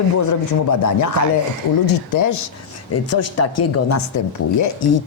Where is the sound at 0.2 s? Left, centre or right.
Left.